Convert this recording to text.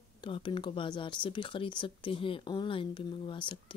तो आप इनको बाज़ार से भी ख़रीद सकते हैं, ऑनलाइन भी मंगवा सकते हैं।